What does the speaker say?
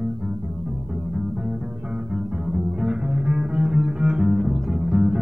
(no speech)